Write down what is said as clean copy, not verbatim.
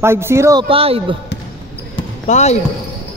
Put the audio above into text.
5-0, 5. 5.